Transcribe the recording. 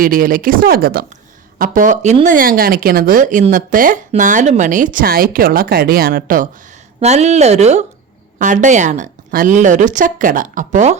വീഡിയോയിലേക്ക് സ്വാഗതം. അപ്പോൾ ഇന്ന് ഞാൻ കാണിക്കണത് ഇന്നത്തെ 4 മണി ചായക്കുള്ള കടിയാണ് കേട്ടോ. നല്ലൊരു അടയാണ്, നല്ലൊരു ചക്കട. അപ്പോൾ